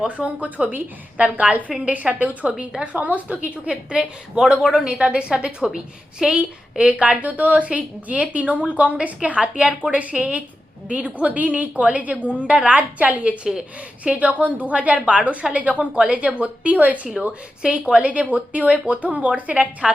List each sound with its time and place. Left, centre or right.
0.1 s a woman's voice: right; by 6.3 s centre
6.3 s a woman's voice: right
14.2 s a woman's voice: right